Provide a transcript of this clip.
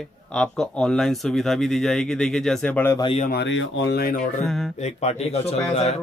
आपको ऑनलाइन सुविधा भी दी जाएगी। देखिए जैसे बड़े भाई हमारे ऑनलाइन ऑर्डर एक पार्टी का चल रहा है।